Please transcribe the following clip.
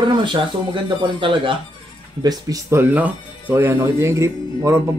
Naman siya, so maganda pa rin talaga. Best pistol, no? So ayan, no, ito yung grip. Meron pang